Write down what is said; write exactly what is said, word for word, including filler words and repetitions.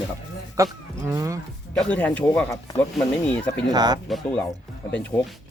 ครับ ก็อืม ก็คือแทนโช้คอะครับรถมันไม่มีสปริงอยู่แล้ว ครับ รถตู้เรา มันเป็นโช้ค